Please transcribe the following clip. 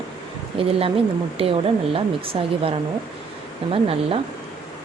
இது எல்லாமே இந்த முட்டையோடு நல்லா மிக்ஸ் ஆகி வரணும். இந்த மாதிரி நல்லா.